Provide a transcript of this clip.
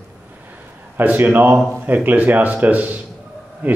As you know, Ecclesiastes is